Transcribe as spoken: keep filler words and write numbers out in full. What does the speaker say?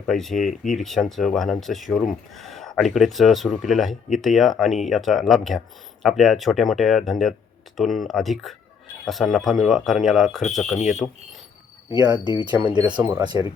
Enterprise हे E रिक्षांचं, वाहनांचं showroom अलीकडेच सुरू केलेलं आहे. इथे या आणि याचा लाभ घ्या. आपल्या छोट्या मोठ्या धंद्यातून अधिक असा नफा मिळवा, कारण याला खर्च कमी येतो. या देवीच्या मंदिरासमोर अशा.